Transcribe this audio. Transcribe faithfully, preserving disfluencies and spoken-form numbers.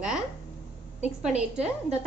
mix பண்ணிட்டு இந்த